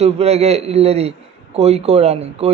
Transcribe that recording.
സൂപ്പറൊക്കെ ഉള്ളത് കോഴിക്കോടാണ്.